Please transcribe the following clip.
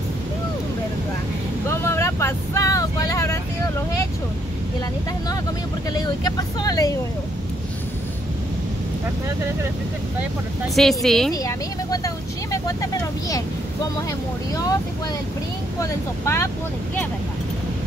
¿Verdad? ¿Cómo habrá pasado? ¿Cuáles habrán sido los hechos? Y la Anita se enoja conmigo porque le digo, ¿y qué pasó? Le digo yo. Sí, sí. Sí, a mí me cuentan un chisme, cuéntamelo bien. ¿Cómo se murió? Si fue del brinco, del sopapo, de qué, ¿verdad?